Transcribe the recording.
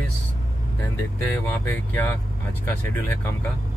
Then देखते हैं वहाँ पे क्या आज का शेड्यूल है काम का।